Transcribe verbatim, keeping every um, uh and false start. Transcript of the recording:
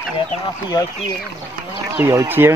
ទាំងអស់ពីររយជាង ពីររយជាង។